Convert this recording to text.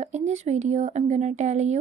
In this video, I'm gonna tell you